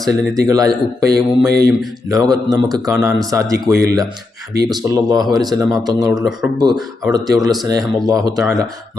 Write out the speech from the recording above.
വാത്സല്യനിധികളായ ഉപ്പയെയും ഉമ്മയെയും ലോകത്ത് നമുക്ക് കാണാൻ സാധിക്കുകയില്ല. ഹബീബ് സല്ലല്ലാഹു അലൈഹി വസല്ലമ തങ്ങളോടുള്ള ഹുബ്ബ്, അവിടുത്തെയോടുള്ള സ്നേഹം അല്ലാഹു തആല.